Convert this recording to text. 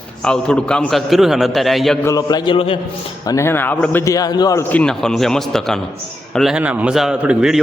આવું થોડું કામકાજ કર્યું છે ને અત્યારે અહીં એક ગલોપ લાગેલો છે અને હે ને આપણે બધી આ અંજવાળું કરી નાખવાનું છે મસ્ત કાનું, એટલે હે ને મજા આવે થોડીક વીડિયો.